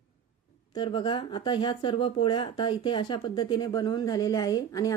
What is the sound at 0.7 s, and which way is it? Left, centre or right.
Speech, centre.